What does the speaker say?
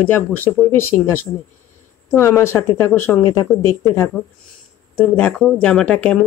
যা বসে পড়বে সিংহাসনে। তো আমার সাথে থাকো, সঙ্গে থাকো, দেখতে থাকো। তো দেখো জামাটা কেমন।